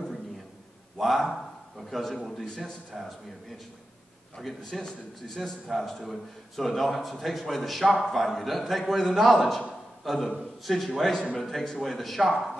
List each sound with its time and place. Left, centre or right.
0.9 s a man's voice: centre
4.8 s a man's voice: centre
9.7 s a sound: centre
10.4 s a man's voice: centre